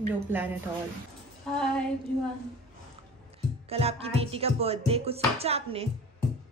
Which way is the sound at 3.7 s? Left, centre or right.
Centre.